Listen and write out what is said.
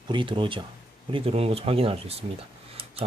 불이 들어오죠. 불이 들어오는 것을 확인할 수 있습니다. 자,